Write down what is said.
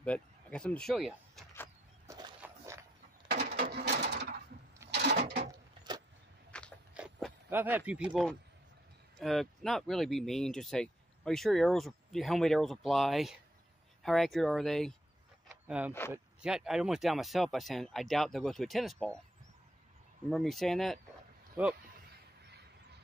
But I got something to show you. I've had a few people not really be mean, just say, are you sure your arrows, your homemade arrows will fly? How accurate are they? But see, I almost down myself by saying I doubt they'll go through a tennis ball. Remember me saying that? Well,